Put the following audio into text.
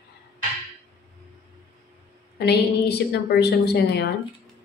Ano yung iniisip ng person mo sa'yo ngayon?